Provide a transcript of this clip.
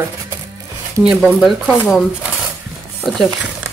Nie bąbelkową, chociaż.